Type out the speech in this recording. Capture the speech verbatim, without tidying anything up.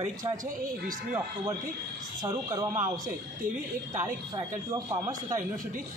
પરીક્ષા છે એ વીસમી ઓક્ટોબરથી શરૂ કરવામાં આવશે તેવી એક તારીખ faculty of commerce તથા યુનિવર્સિટી.